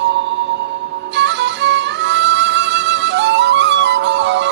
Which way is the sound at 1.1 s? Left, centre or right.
Right.